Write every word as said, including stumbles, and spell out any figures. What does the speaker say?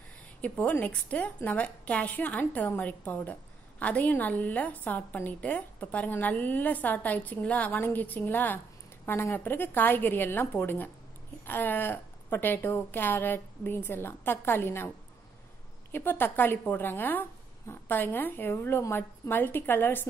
இப்போது நெக்ஸ்ட்டு நம்ம cashew and turmeric powder அதையும் நல்லா சாட் பண்ணிவிட்டு இப்போ பாருங்கள் நல்லா சாட் ஆயிடுச்சிங்களா, வணங்கிடுச்சிங்களா? வணங்கின பிறகு காய்கறி எல்லாம் போடுங்க. Potato, carrot, beans எல்லாம், தக்காளி. நான் இப்போ தக்காளி போடுறாங்க. பாருங்க எவ்வளோ ம மல்டி கலர்ஸ்.